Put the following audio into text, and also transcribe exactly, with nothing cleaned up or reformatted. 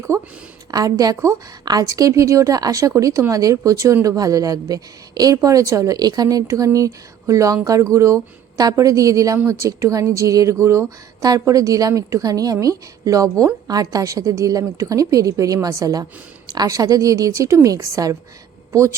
আর দেখো, আজকের ভিডিওটা আশা করি তোমাদের প্রচণ্ড ভালো লাগবে। এরপরে চলো, এখানে একটুখানি লঙ্কার গুঁড়ো, তারপরে দিয়ে দিলাম হচ্ছে একটুখানি জিরের গুঁড়ো, তারপরে দিলাম একটুখানি আমি লবণ, আর তার সাথে দিলাম একটুখানি পেরি পেরি মশলা, আর সাথে দিয়ে দিয়েছি একটু মিক্স সার্ভ। প্রচুর।